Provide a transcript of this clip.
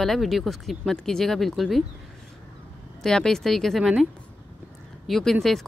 वाला है, वीडियो को स्किप मत कीजिएगा बिल्कुल भी। तो यहाँ पे इस तरीके से मैंने you pin से इसको।